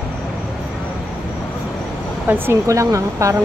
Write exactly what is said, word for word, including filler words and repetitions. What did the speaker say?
Pansin ko lang ah, parang